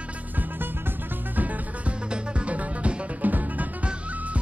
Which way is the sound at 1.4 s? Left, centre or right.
Right.